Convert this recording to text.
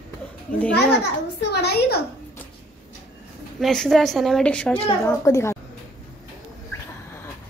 ये देख रहे हैं आप? उससे बड़ा ही तो। मैं इसकी तरह सिनेमैटिक शॉट्स लेता हूँ, आपको दिखा।